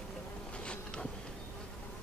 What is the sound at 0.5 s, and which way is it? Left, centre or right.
Insect, centre.